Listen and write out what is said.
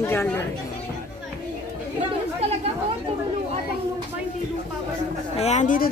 Gallery. Ayan, dito.